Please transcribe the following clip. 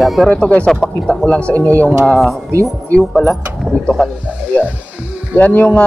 Pero ito guys, pakita ko lang sa inyo yung view pala dito kanina. Ayan. Yan yung